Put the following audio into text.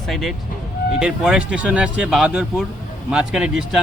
Sided. এর পরের station আসছে বাহাদুরপুর, মাঝখানে ডিস্টান্স।